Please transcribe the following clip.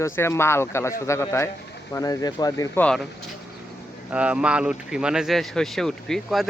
হচ্ছে মাল কালা, সোজা কথায় মানে যে কয়েকদিন পর মাল উঠবি, মানে যে শস্য উঠবি কয়েকদিন।